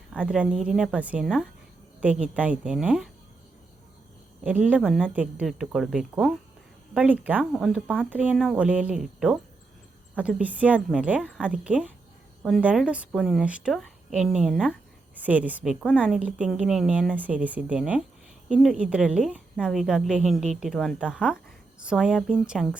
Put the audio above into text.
ಅದರ ನೀರಿನ ಪಸೆಯನ್ನು ತೆಗಿತಾ ಇದ್ದೇನೆ. ಎಲ್ಲವನ್ನು ತೆಗೆದು ಇಟ್ಟುಕೊಳ್ಬೇಕು. ಬಳಿಕ ಒಂದು ಪಾತ್ರೆಯನ್ನು ಒಲೆಯಲ್ಲಿ ಇಟ್ಟು ಅದು ಬಿಸಿಯಾದ ಮೇಲೆ ಅದಕ್ಕೆ ಒಂದೆರಡು ಸ್ಪೂನಿನಷ್ಟು ಎಣ್ಣೆಯನ್ನು ಸೇರಿಸಬೇಕು. ನಾನಿಲ್ಲಿ ತೆಂಗಿನ ಎಣ್ಣೆಯನ್ನು ಸೇರಿಸಿದ್ದೇನೆ. ಇನ್ನು ಇದರಲ್ಲಿ ನಾವೀಗಾಗಲೇ ಹಿಂಡಿ ಇಟ್ಟಿರುವಂತಹ ಸೋಯಾಬೀನ್ ಚಂಕ್ಸ್.